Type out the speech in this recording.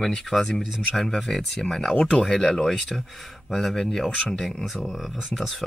Wenn ich quasi mit diesem Scheinwerfer jetzt hier mein Auto hell erleuchte, weil da werden die auch schon denken, so, was sind das für